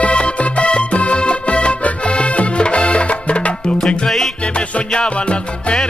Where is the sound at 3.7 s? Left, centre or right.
Left.